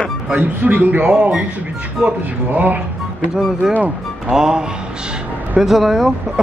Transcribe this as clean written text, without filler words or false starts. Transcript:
아, 입술이 근데, 아, 입술 미칠 것 같아 지금. 아. 괜찮으세요? 아, 씨. 괜찮아요?